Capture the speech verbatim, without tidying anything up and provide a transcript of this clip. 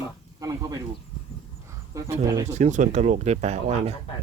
กำลังเข้าไปดู เจอชิ้นส่วนกระโหลกในป่าอ้อยนะ ช่องแปด